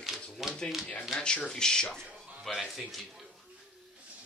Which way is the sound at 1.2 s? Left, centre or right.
Centre.